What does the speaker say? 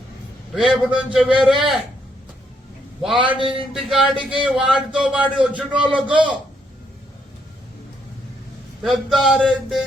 రేపు నుంచి వేరే వాడి ఇంటికాడికి వాడితో పాటు వచ్చిన వాళ్ళకు పెద్దారెడ్డి.